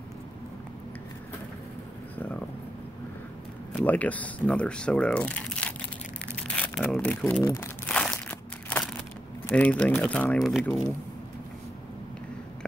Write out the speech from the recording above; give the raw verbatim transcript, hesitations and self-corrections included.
So, I'd like a, another Soto. That would be cool. Anything Ohtani would be cool.